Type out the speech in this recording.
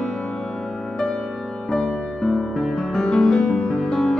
(no speech)